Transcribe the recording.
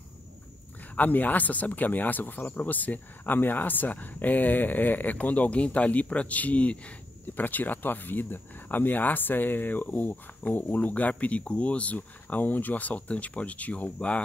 Ameaça, sabe o que é ameaça? Eu vou falar para você. Ameaça é quando alguém está ali para tirar a tua vida. Ameaça é o lugar perigoso aonde o assaltante pode te roubar.